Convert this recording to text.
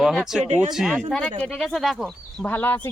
হচ্ছে কচি। ধারে কেটে গেছে দেখো, ভালো আছে।